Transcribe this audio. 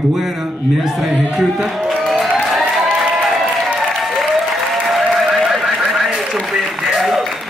Capoeira, mestre recruta.